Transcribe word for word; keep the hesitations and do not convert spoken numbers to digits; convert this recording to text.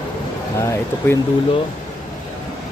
Ah, ito po yung dulo.